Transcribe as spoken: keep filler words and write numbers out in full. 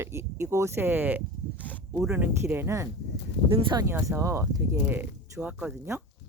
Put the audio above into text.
이, 이곳에 오르는 길에는 능선이어서 되게 좋았거든요.